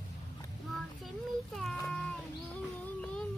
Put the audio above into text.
Ngô xin mi.